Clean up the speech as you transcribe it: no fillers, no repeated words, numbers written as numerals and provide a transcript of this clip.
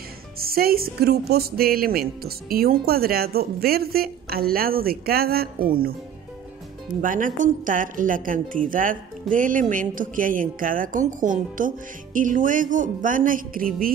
6 grupos de elementos y un cuadrado verde al lado de cada uno. Van a contar la cantidad de elementos que hay en cada conjunto y luego van a escribir.